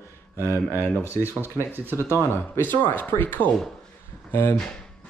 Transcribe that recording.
And obviously this one's connected to the dyno. But it's all right, it's pretty cool.